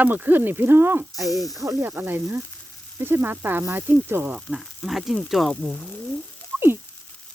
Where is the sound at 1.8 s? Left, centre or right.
Right.